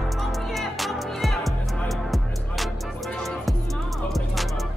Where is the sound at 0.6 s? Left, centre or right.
Centre.